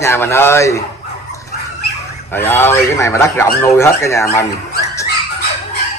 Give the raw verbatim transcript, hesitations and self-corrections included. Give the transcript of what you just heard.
Nhà mình ơi. Trời ơi, cái này mà đất rộng nuôi hết cả nhà mình.